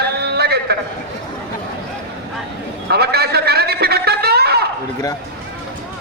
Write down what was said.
మెల్లగా ఎత్తారు. అవకాశం కర్ర తిప్పి కొట్టద్దు. ఇడికిరా.